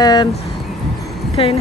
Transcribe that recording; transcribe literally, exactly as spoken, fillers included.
كاين.